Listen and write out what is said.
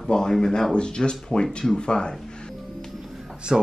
Volume, and that was just 0.25. So